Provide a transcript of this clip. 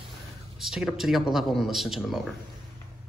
Let's take it up to the upper level and listen to the motor.